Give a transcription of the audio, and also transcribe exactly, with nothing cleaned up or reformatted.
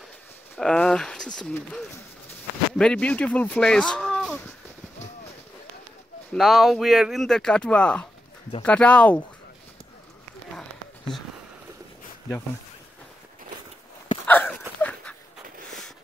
Uh, it's a very beautiful place. Now we are in the Katwa, Katao.